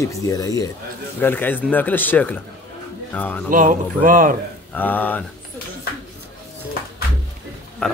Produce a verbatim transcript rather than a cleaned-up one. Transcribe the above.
ديالها هي قال لك عايز الماكلة الشاكله. آه الله أكبر. آه أنا.